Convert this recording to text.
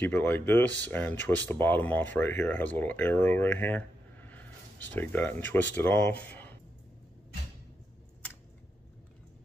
Keep it like this and twist the bottom off right here. It has a little arrow right here. Just take that and twist it off.